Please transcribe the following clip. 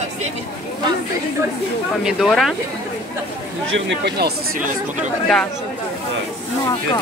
Помидора. Жирный поднялся сильно, смотрю. Да. Ну а как?